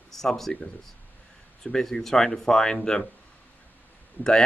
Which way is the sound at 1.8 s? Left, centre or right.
Centre.